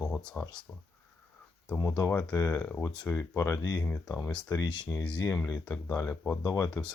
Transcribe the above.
Царства. Тому давайте оцій парадигмі, там, історичні землі і так далі, давайте все.